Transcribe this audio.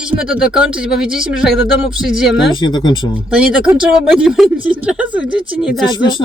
Chcieliśmy to dokończyć, bo wiedzieliśmy, że jak do domu przyjdziemy, To już nie dokończymy. To nie dokończymy, bo nie będzie czasu, dzieci nie dadzą.